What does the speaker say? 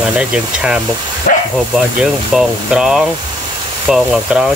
នេះយើងឆាមុខម្ហូបរបស់យើងពងក្រងពងក្រង។